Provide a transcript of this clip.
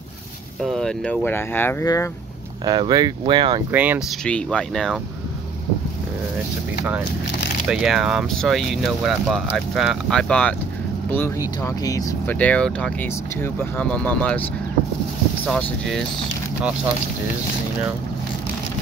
Know what I have here? We're on Grand Street right now. It should be fine. But yeah, I'm sorry you know what I bought. I bought Blue Heat Takis, Fideo Takis, 2 Bahama Mamas sausages, hot sausages, you know.